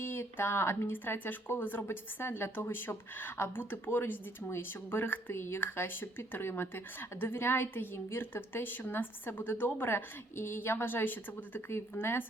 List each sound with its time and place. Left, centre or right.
0.0 s speech: left